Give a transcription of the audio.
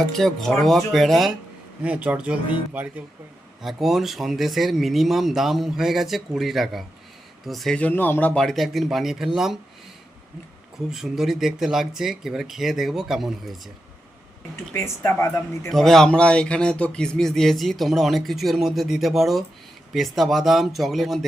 হচ্ছে ঘরোয়া পেড়া, হ্যাঁ, চটজলদি বাড়িতে। এখন সন্দেশের মিনিমাম দাম হয়ে গেছে 20 টাকা। তো সেই জন্য আমরা বাড়িতে একদিন বানিয়ে ফেললাম। খুব সুন্দরই দেখতে লাগছে। এবারে খেয়ে দেখবো কেমন হয়েছে। একটু পেস্তা বাদাম দিতে। তবে আমরা এখানে তো কিশমিশ দিয়েছি, তোমরা অনেক কিছু এর মধ্যে দিতে পারো, পেস্তা বাদাম, চকলেট।